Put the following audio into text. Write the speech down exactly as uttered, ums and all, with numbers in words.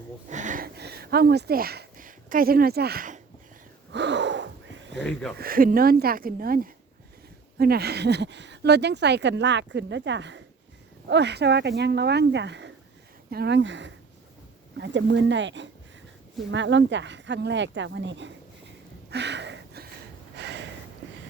Almost there. ใกล้ถึงแล้วจ้ะ There you go. ขึ้นเนินจ้ะขึ้นเนินเพิ่นน่ะ รถยังใส่กันลากขึ้นแล้วจ้ะโอ้ยแต่ว่ากันยังระวังจ้ะยังระวังอาจจะมึนได้หิมะล่องจ้ะครั้งแรกจ้ะวันนี้